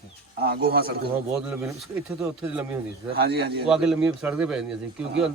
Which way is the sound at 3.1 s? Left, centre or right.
Right.